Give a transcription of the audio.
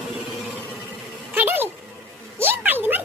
கடவுளே, ஏன்பா இது மாதிரி?